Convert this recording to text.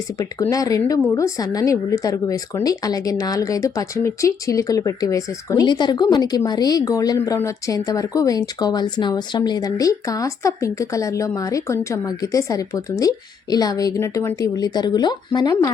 పెట్టుకున్న 2-3 సన్నని ఉల్లి తరుగు వేసుకోండి. అలాగే 4-5 పచ్చిమిర్చి చీలికలు పెట్టి వేసేసుకొని ఉల్లి తరుగు మనకి మరీ గోల్డెన్ బ్రౌన్ వచ్చేంత వరకు వేయించుకోవాల్సిన అవసరం లేదండి. కాస్త పింక్ కలర్లో మారి కొంచెం మగ్గితే సరిపోతుంది. ఇలా వేగినటువంటి ఉల్లి తరుగులో మనం